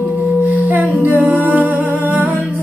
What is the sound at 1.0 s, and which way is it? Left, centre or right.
Humming, right.